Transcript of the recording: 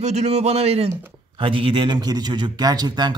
Ödülümü bana verin. Hadi gidelim kedi çocuk. Gerçekten.